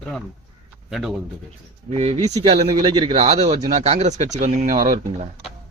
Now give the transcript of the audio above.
நான் வேண்டுகோள் விடுகிறேன். விசிகால இருந்து விலகி இருக்கிற ஆதவ் அர்ஜுனா காங்கிரஸ் கட்சிக்கு வந்தீங்கன்னா வரவேற்பீங்களா?